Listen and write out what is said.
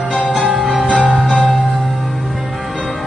(no speech)